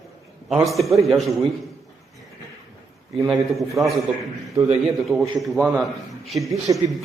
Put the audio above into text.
А ось тепер я живий. Він навіть таку фразу додає до того, щоб Івана ще більше.